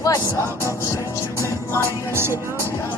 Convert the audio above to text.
Запах женщины моей.